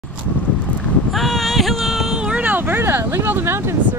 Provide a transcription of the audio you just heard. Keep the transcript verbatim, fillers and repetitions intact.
Hi, hello, we're in Alberta. Look at all the mountains.